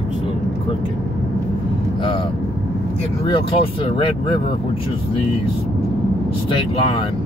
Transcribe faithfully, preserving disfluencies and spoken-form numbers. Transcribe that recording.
It's a little crooked. Uh, getting real close to the Red River, which is the state line.